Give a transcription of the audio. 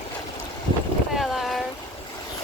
Kayalar.